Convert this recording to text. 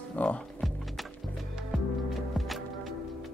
Ó.